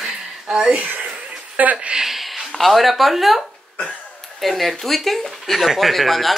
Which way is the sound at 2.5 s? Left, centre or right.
Centre.